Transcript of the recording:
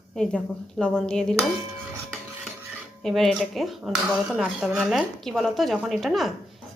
এই দেখো লবণ দিয়ে দিলাম। এবার এটাকে অনবরত নাড়তে হবে, নাহলে কী বলতো যখন এটা না